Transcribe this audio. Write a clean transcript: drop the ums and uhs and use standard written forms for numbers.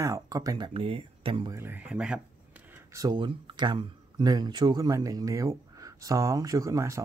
9ก็เป็นแบบนี้เต็มมือเลยเห็นไหมครับ0กรัม1ชูขึ้นมา1นิ้ว2ชูขึ้นมา